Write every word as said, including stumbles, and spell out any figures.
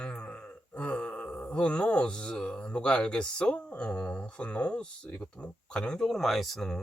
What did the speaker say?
어, who knows? 누가 알겠어? 어, who knows? 이것도 뭐 관용적으로 많이 쓰는.